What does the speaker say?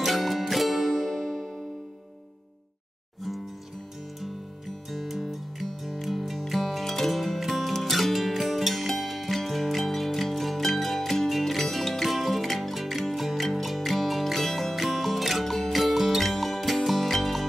(no speech)